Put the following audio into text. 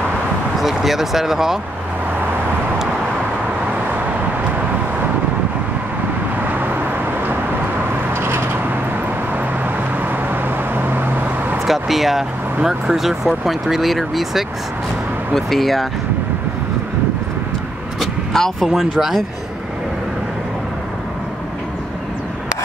Let's look at the other side of the hall. It's got the Mercruiser 4.3 liter V6 with the Alpha 1 drive.